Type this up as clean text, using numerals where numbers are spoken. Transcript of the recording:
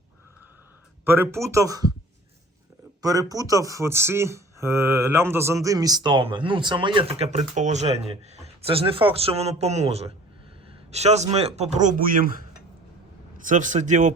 Перепутав оці лямбда-зонди містами. Ну, це моє таке предположення. Це ж не факт, що воно поможе. Зараз ми попробуємо це все діло.